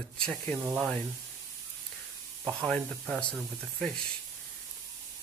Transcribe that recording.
Check-in line behind the person with the fish.